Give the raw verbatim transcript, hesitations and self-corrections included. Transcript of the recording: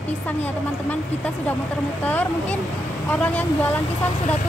Pisang ya teman-teman, kita sudah muter-muter. Mungkin orang yang jualan pisang sudah.